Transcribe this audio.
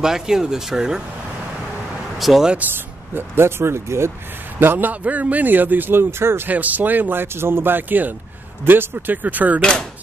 Back end of this trailer. So that's really good. Now, not very many of these aluminum trailers have slam latches on the back end. This particular trailer does.